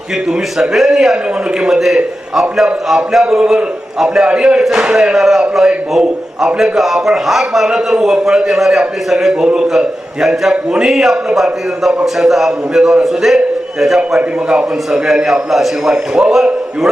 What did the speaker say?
की तुम्ही सगळ्यांनी या निवडणुकीमध्ये आपल्याबरोबर आपल्या अडीअडचणीला येणारा आपला एक भाऊ, आपण हाक मारला तर पळत येणारे आपले सगळे भाऊ लोक, यांच्या कोणीही आपलं भारतीय जनता पक्षाचा उमेदवार असू दे, त्याच्या पाठीमागे आपण सगळ्यांनी आपला आशीर्वाद ठेवावा एवढं.